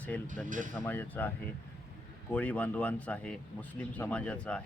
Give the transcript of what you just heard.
असेल, धनगर समाजाचा आहे, कोळी बांधवांचा आहे, मुस्लिम समाजाचा आहे.